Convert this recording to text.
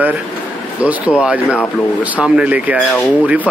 दोस्तों आज मैं आप लोगों के सामने लेके आया हूँ।